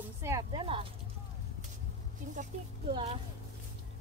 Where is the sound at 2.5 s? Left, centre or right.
Right.